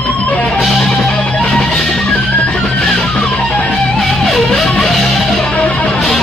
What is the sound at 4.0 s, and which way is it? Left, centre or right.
Music, centre.